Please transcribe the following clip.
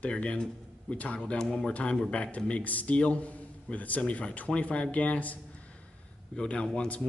There again, we toggle down one more time. We're back to MIG steel with a 75-25 gas. We go down once more.